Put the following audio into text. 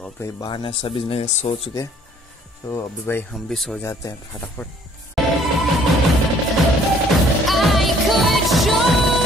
और भाई बाहर सभी जने सो चुके हैं, तो अभी भाई हम भी सो जाते हैं फटाफट।